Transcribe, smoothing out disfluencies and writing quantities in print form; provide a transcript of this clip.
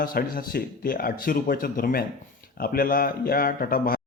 750 ते 800 रुपयाच्या दरम्यान आपल्याला या टाटा.